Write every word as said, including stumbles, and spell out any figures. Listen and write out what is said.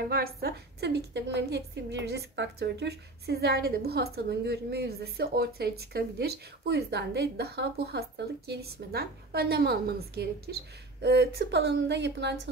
Varsa tabii ki de bunların hepsi bir risk faktörüdür. Sizlerde de bu hastalığın görülme yüzdesi ortaya çıkabilir. Bu yüzden de daha bu hastalık gelişmeden önlem almanız gerekir. Tıp alanında yapılan